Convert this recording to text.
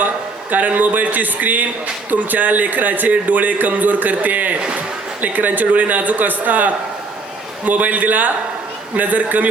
कारण मोबाईलची स्क्रीन तुमच्या लेकराचे डोळे कमजोर करते. लेकरांचे डोळे नाजूक असतात. मोबाईल दिला, नजर कमी.